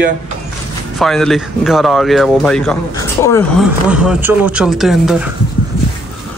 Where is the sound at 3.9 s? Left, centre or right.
Centre.